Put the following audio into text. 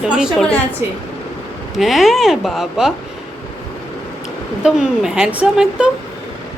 ফর্সা করে আছে। হ্যাঁ বাবা, একদম হ্যান্ডসাম একদম।